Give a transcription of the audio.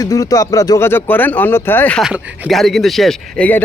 দ্রুত আপনারা যোগাযোগ করেন, অন্যথায় আর গাড়ি কিন্তু শেষ। এই গাড়িটা।